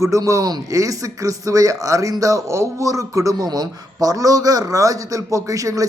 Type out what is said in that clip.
குடும்பமும் இயேசு கிறிஸ்துவை அறிந்த ஒவ்வொரு குடும்பமும் பரலோக ராஜ்யத்தில் பொக்கிஷங்களை.